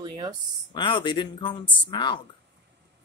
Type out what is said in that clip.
Wow, they didn't call him Smaug.